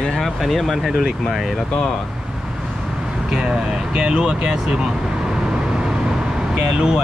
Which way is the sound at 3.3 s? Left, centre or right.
Centre.